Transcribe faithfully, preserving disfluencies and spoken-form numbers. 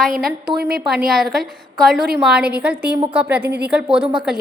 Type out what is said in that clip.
நாராயணன், தூய்மை பணியாளர்கள், கல்லூரி மாணவிகள், திமுக பிரதிநிதிகள், பொதுமக்கள்.